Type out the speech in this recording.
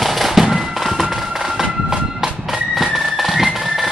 (no speech)